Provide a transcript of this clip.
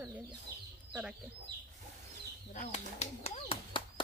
Salir ya. ¿Para qué? Bravo, bravo, bravo.